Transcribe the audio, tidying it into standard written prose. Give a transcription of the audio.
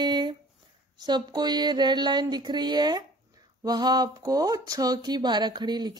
सबको ये red line दिख रही है, वहां आपको छ की बारहखड़ी लिखी।